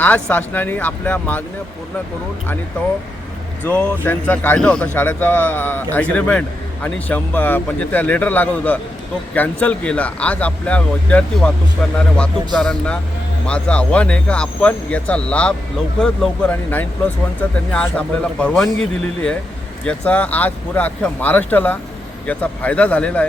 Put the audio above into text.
आज शासनाने आपल्या मागण्या पूर्ण करून आणि तो जो त्यांचा कायदा होता शाळेचा ॲग्रीमेंट आणि 100 म्हणजे त्या लेटर लागत होता तो कॅन्सल केला. आज आपल्या विद्यार्थी वाहतूक करणाऱ्या वाहतूकदारांना माझं आव्हान आहे का आपण याचा लाभ लवकरात लवकर आणि 9+1चा त्यांनी आज आपल्याला परवानगी दिलेली आहे, याचा आज पुऱ्या अख्ख्या महाराष्ट्राला याचा फायदा झालेला आहे.